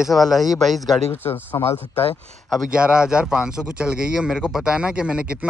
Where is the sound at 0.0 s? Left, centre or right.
Centre.